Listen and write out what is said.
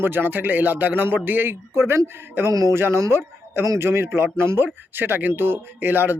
জানা থাকলে এলআর দাগ নম্বর দিয়েই করবেন এবং মৌজা নম্বর এবং জমির প্লট নম্বর সেটা কিন্তু এলআর।